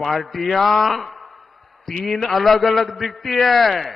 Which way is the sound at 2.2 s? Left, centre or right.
Centre.